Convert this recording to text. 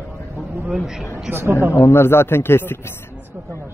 Bu bölmüş. Çöp Onları zaten kestik biz.